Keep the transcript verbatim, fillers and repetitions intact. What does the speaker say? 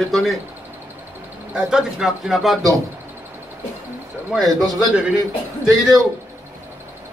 Étonné. Eh, toi, tu n'as pas de don. C'est moi, donc c'est pour ça que tu es venu. T'es guidé où?